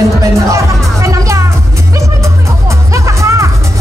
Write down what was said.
เป็น เป็นน้ำยา ไม่ใช่เครื่องซักผ้า